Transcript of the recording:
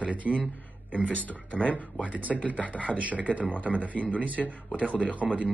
30 investor، تمام. وهتتسجل تحت أحد الشركات المعتمدة في اندونيسيا وتاخد الإقامة دي.